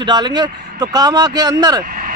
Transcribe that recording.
डालेंगे तो कामा के अंदर।